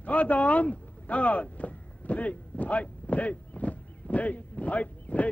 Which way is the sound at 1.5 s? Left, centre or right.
Left.